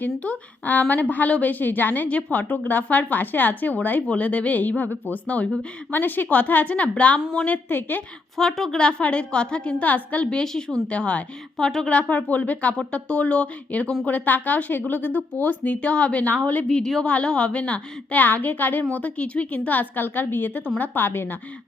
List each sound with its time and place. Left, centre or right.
0.0 s a woman's voice: left
5.2 s a woman's voice: left
5.9 s a woman's voice: left
8.4 s a woman's voice: centre
8.8 s a woman's voice: left
10.2 s a woman's voice: centre
10.8 s a woman's voice: left
11.5 s a woman's voice: centre
11.9 s a woman's voice: left
16.6 s a woman's voice: centre; by 21.3 s left